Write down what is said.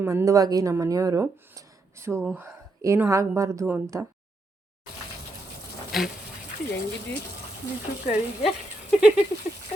ಮಂದವಾಗಿ ನಮ್ಮ ಮನೆಯವರು. ಸೊ ಏನು ಆಗಬಾರ್ದು ಅಂತ. ಹೆಂಗಿದ್ದಿ ಮಿಸು ಕರಿಗೆ?